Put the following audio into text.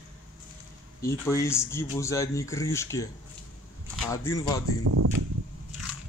И по изгибу задней крышки. Один в один.